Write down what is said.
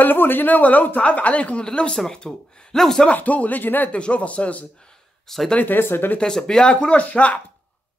كلفوا لجنة ولو تعب عليكم، لو سمحتوا، لو سمحتوا لجنة تشوف الصيدلية، الصيدلية بياكلوا الشعب.